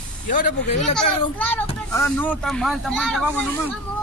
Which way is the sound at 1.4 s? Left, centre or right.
Centre.